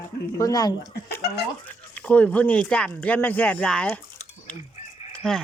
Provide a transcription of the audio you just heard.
ผู้นั้นคุยผู้นี้จ้ำ จะมันแซ่บหลาย